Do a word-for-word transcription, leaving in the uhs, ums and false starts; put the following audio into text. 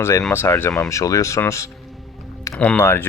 Elmas harcamamış oluyorsunuz. Onun harici.